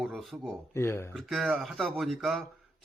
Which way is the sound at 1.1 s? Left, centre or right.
Centre.